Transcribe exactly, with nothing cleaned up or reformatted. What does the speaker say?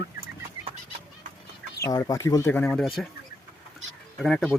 আর পাখি বলতে এখানে আমাদের আছে, এখানে একটা।